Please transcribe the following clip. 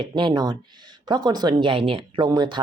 ร็จแน่นอน เพราะคนส่วนใหญ่เนี่ยลงมือทำ